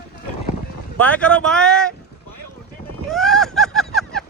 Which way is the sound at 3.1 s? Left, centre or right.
Centre.